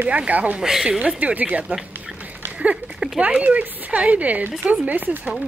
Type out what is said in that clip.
I got homework too. Let's do it together. Why are you excited? Who misses homework?